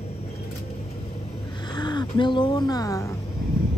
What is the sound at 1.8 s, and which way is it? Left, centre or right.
Speech, centre.